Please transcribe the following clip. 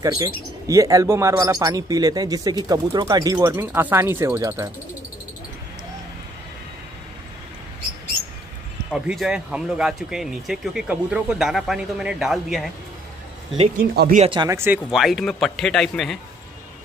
करके ये एल्बोमार वाला पानी पी लेते हैं, जिससे कि कबूतरों का डीवॉर्मिंग आसानी से हो जाता है। अभी जो है हम लोग आ चुके हैं नीचे, क्योंकि कबूतरों को दाना पानी तो मैंने डाल दिया है, लेकिन अभी अचानक से एक वाइट में पट्ठे टाइप में है।